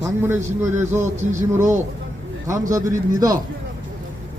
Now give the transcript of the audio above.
방문해 주신 것에 대해서 진심으로 감사드립니다.